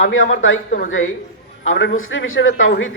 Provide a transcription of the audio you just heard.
আমি আমার দায়িত্ব অনুযায়ী আমরা মুসলিম হিসেবে তাওহীদ।